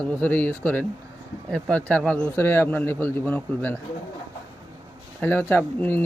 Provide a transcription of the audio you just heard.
বছরে ইউজ করেন, এরপর 4-5 বছরে আপনার নিপল জীবনও খুলবে না। তাহলে হচ্ছে আপনি।